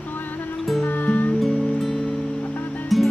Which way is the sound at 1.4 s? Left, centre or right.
Centre.